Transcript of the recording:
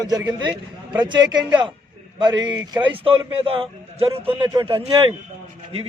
జరిగింది. ప్రత్యేకంగా మరి క్రైస్తవుల మీద జరుగుతున్నటువంటి అన్యాయం ఈ.